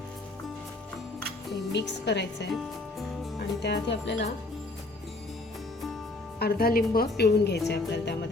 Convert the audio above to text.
हे मिक्स करायचं आहे आणि त्याआधी आपल्याला अर्धा लिंब पिळून घ्यायचं आहे आपल्याला त्यामध्ये.